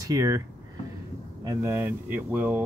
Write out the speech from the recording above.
Here, and then it will